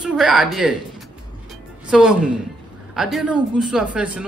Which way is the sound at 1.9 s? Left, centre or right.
Centre.